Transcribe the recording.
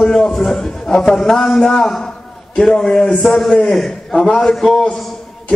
A Fernanda, quiero agradecerle a Marcos.